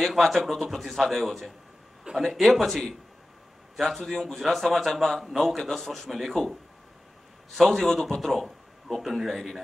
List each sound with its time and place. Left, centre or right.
0.0 s a man's voice: centre
2.1 s a sound: right
2.4 s a man's voice: centre
7.5 s a man's voice: centre